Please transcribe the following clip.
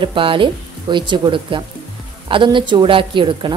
പാല് ഒഴിച്ചു കൊടുക്കുക. അതൊന്ന് ചൂടാക്കിയെടുക്കണം.